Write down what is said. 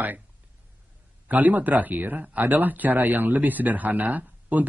Kalimat terakhir adalah cara yang lebih sederhana untuk